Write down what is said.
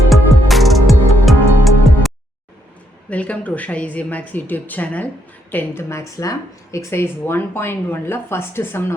Welcome to Usha Easy Maths YouTube channel. 10th மேக்ஸில் exercise 1.1ல் first some.